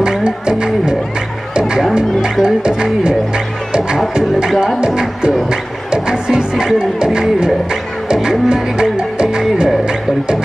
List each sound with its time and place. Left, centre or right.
0.0 s music: centre
2.4 s speech: centre
4.7 s music: centre